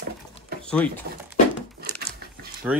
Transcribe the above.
Sweet. 3.